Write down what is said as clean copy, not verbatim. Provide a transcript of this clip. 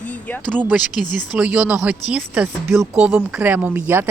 Трубочки зі слойоного тіста з білковим кремом. Я